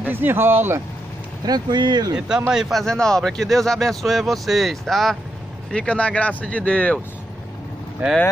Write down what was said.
Desenrola. Tranquilo. E tamo aí fazendo a obra. Que Deus abençoe vocês, tá? Fica na graça de Deus. É.